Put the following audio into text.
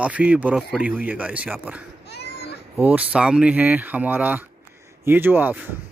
काफ़ी बर्फ़ पड़ी हुई है गाइस यहाँ पर। और सामने है हमारा ये जो आप।